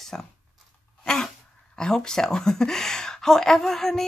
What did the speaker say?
So, I hope so. However, her name.